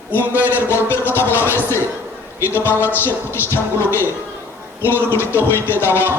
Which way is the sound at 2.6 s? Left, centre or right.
Left.